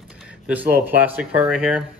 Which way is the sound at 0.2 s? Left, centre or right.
Centre.